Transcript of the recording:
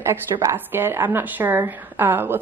Extra basket. I'm not sure what's